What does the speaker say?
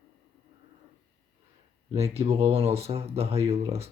Renkli bir kovan olsa daha iyi olur aslında.